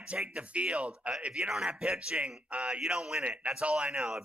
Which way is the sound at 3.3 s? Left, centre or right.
Right.